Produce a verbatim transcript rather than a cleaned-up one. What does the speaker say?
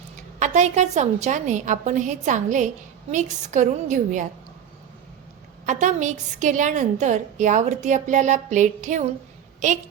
आता एका चमच्याने आपण हे चांगले मिक्स करून घेऊयात. आता मिक्स केल्यानंतर यावरती आपल्याला प्लेट ठेवून एक.